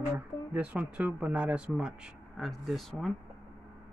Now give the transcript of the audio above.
This one too, but not as much as this one.